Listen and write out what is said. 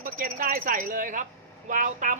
ประเก็นได้ใส่เลยครับ วาล์วตาม